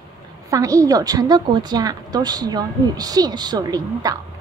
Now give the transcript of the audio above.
防疫有成的国家都是由女性所领导。